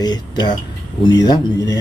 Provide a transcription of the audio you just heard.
Esta unidad. Miren.